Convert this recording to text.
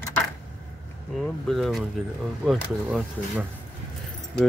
Hop, bravo kedi. Aferin, aferin. Ha.